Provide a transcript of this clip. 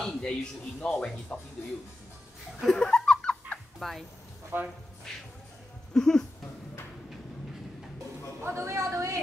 That you should ignore when he's talking to you. Bye. Bye. All the way, all the way.